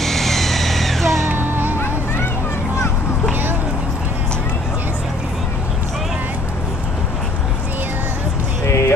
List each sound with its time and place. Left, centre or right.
0.0 s music: centre
1.3 s music: right
8.6 s a sound: left